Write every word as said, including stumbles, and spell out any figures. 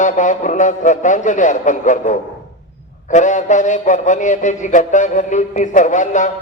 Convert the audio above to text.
भावपूर्ण श्रद्धांजली अर्पण करतो. खऱ्या अर्थाने परभणी येथे जी घटना घडली ती सर्वांना.